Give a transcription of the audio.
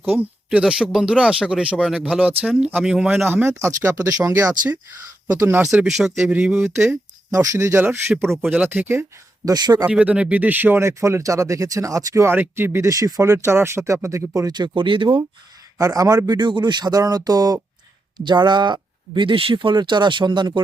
প্রিয় দর্শক বন্ধুরা, আশা করি সবাই অনেক ভালো আছেন। আমি হুমায়ুন আহমেদ আজকে আপনাদের সঙ্গে আছি নতুন নার্সারি বিষয়ক এই রিভিউতে নরসিংদী জেলার শিবপুর উপজেলা থেকে। দর্শক, প্রতিবেদনে বিদেশি অনেক ফলের চারা দেখেছেন, আজকেও আরেকটি বিদেশি ফলের চারার সাথে আপনাদেরকে পরিচয় করিয়ে দিব। আর আমার ভিডিওগুলো সাধারণত যারা বিদেশি ফলের চারা সন্ধান করে।